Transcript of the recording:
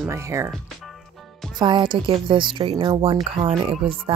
My hair. If I had to give this straightener one con, it was that.